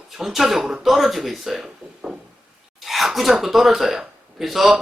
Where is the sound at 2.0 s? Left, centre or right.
Centre.